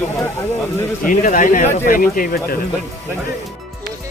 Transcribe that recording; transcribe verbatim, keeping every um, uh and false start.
ఈయన కదా, ఆయన ఎవరో పైనుంచి పెట్టారు.